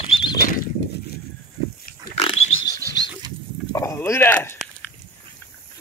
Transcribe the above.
Oh, look at that.